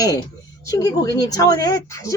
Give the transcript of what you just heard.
신규 고객님 차원에 다시.